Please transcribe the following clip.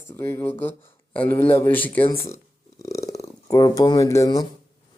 സ്ത്രീകൾക്ക് നിലവിൽ അപേക്ഷിക്കാൻ കുഴപ്പമില്ലെന്നും.